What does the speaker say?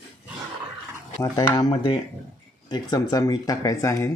आता यामध्ये 1 चमचा मीठ टाकायचं आहे.